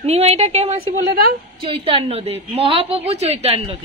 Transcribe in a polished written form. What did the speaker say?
নিমাইটা কে মাসি বলে দাও? চৈতন্যদেব, মহাপ্রভু চৈতন্যদেব।